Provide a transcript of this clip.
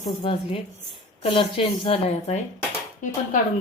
भाजली, colour change झाला याचा आहे. हे पण काढून.